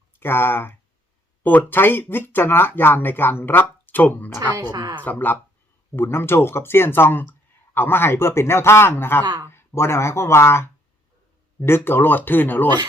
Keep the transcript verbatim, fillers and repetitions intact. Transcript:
กา โปรดใช้วิจารณญาณในการรับชมนะครับผม ใช่ค่ะ สำหรับบุญน้ำโชคกับเซียนซอง เอามาให้เพื่อเป็นแนวทางนะครับ จ้ะ บ่ได้หมายความว่า ดึกเอาโลดทื่นเอาโลด